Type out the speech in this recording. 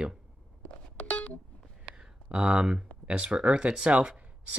As for Earth itself,